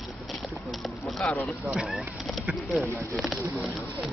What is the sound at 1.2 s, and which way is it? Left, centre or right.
Speech, centre.